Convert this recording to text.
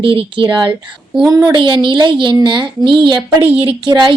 கொண்டிருக்கிறாள். உன்னுடைய நிலை என்ன, நீ எப்படி இருக்கிறாய்?